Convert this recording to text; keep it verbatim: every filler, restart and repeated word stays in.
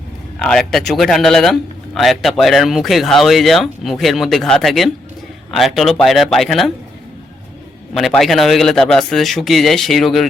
আর একটা চোখে ঠান্ডা লাগা, আর একটা পায়রার মুখে ঘা হয়ে যাওয়া, মুখের মধ্যে ঘা থাকে, আর একটা হলো পায়রার পায়খানা, মানে পায়খানা হয়ে গেলে তারপর আস্তে আস্তে শুকিয়ে যায়, সেই রোগের।